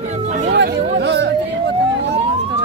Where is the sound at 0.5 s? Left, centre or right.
Right.